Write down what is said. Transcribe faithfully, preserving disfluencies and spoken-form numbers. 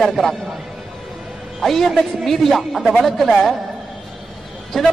இருக்கிறாங்க. INX media அந்த வழக்குல.